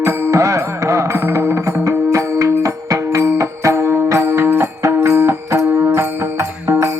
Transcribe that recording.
हा.